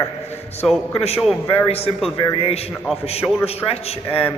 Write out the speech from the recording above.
So we're going to show a very simple variation of a shoulder stretch.